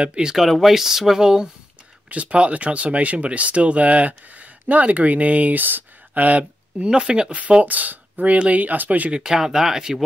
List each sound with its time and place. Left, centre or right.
0.0 s speech: centre
0.4 s speech: centre
2.0 s speech: right
6.9 s speech: centre; by 9.1 s right
9.1 s speech: centre